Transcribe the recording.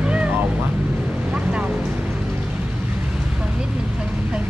Ồn quá. Bắt đầu. Còn nít mình thường.